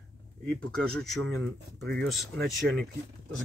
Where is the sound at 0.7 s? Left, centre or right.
Centre.